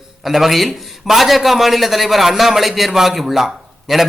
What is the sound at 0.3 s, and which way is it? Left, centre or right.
A man's voice, centre.